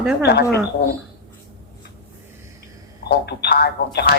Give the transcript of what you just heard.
เด้อค่ะพ่อ โค้งสุดท้ายผมจะให้